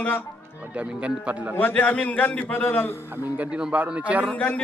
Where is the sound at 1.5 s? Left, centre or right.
Left.